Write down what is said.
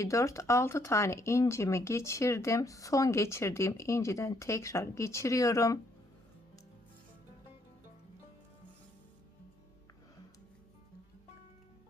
4, 6 tane incimi geçirdim. Son geçirdiğim inciden tekrar geçiriyorum.